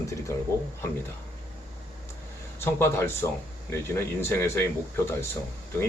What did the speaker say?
드리려고 합니다. 성과 달성 내지는 인생에서의 목표 달성 등이